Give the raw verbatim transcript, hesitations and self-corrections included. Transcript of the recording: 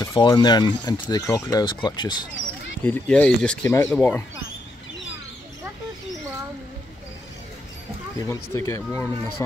To fall in there and into the crocodile's clutches. He, yeah, he just came out of the water. He wants to get warm in the sun.